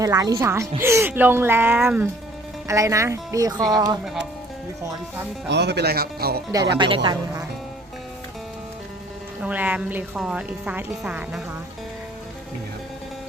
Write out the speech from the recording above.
ร้านอีสาน โรงแรม อะไรนะ ดีคอ มีคออีสาน อ๋อไม่เป็นไรครับ เอา เดี๋ยวไปด้วยกันค่ะ โรงแรมรีคอร์อีสานอีสานนะคะ นี่ครับ